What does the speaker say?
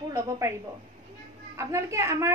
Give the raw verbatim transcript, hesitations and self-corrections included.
ল'ব পাৰিব। আপোনালোকে আমাৰ।